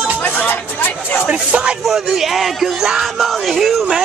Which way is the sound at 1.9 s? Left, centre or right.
Centre.